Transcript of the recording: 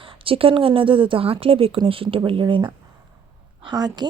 ಚಿಕನ್ಗೆ ಅನ್ನೋದು ಅದು ಹಾಕಲೇಬೇಕು ನೀವು ಶುಂಠಿ ಬೆಳ್ಳುಳ್ಳಿನ ಹಾಕಿ.